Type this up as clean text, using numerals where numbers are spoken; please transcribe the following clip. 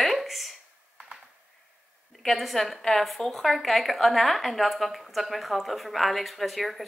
Leuks. Ik heb dus een volger, een kijker, Anna. En daar had ik al een keer contact mee gehad over mijn AliExpress jurk en